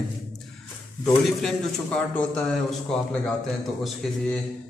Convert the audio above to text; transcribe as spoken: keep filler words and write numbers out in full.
डोली फ्रेम जो चौकाट होता है उसको आप लगाते हैं तो उसके लिए।